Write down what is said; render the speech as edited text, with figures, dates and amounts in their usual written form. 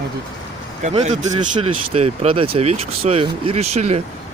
Мы тут решили, считай, продать овечку свою и решили.